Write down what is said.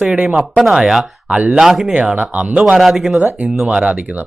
അപ്പനായ അല്ലാഹിനെയാണ് അന്നും ആരാധിക്കുന്നത്, ഇന്നും ആരാധിക്കുന്നത്.